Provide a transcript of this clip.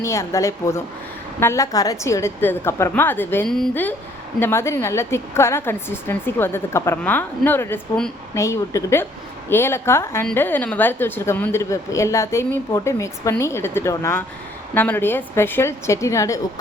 தண்ணியாக இருந்தாலே போதும். நல்லா கரைச்சி எடுத்ததுக்கப்புறமா அது வெந்து இந்த மாதிரி நல்லா திக்கான கன்சிஸ்டன்சிக்கு வந்ததுக்கப்புறமா இன்னும் 2 ஸ்பூன் நெய் விட்டுக்கிட்டு ஏலக்காய் அண்டு நம்ம வறுத்து வச்சுருக்க முந்திரி பருப்பு எல்லாத்தையுமே போட்டு மிக்ஸ் பண்ணி எடுத்துட்டோன்னா நம்மளுடைய ஸ்பெஷல் செட்டிநாடு.